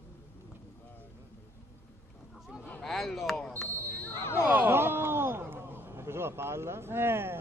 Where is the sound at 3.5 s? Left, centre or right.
Left.